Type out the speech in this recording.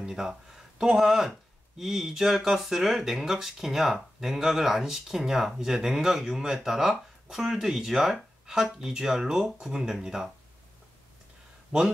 또한 이 EGR 가스를 냉각시키냐, 냉각을 안 시키냐, 이제 냉각 유무에 따라 cooled EGR, hot EGR로 구분됩니다. 먼저